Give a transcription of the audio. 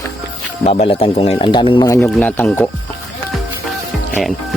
Babalatan ko ngayon. Ang daming mga nyog na tangko. Ayan.